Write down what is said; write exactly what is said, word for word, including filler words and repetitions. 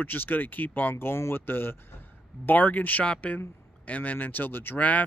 We're just gonna keep on going with the bargain shopping, and then until the draft.